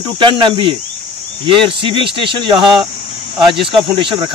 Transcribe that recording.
To 10 MVA ये receiving station यहाँ जिसका फाउंडेशन रखा।